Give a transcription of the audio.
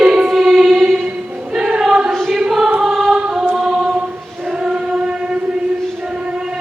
Буде радощів багато. Щедрий, щедрий.